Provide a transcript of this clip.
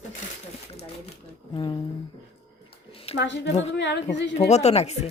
মাসির কথা তুমি আরো কিছু শুনে ভোগত নাকছে।